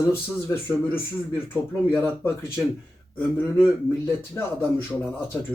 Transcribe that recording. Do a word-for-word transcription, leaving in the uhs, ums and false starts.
Sınıfsız ve sömürüsüz bir toplum yaratmak için ömrünü milletine adamış olan Atatürk.